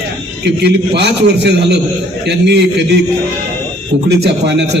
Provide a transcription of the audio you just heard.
की गेली 5 वर्ष झालं यांनी कधी कुकडीच्या पाण्याचं.